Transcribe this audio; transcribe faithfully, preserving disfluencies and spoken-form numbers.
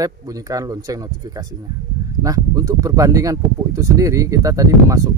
Bunyikan lonceng notifikasinya. Nah, untuk perbandingan pupuk itu sendiri, kita tadi memasukkan